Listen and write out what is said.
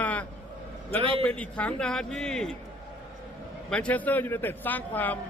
แล้วก็เป็นอีกครั้งนะฮะที่ แมนเชสเตอร์ยูไนเต็ดสร้างความ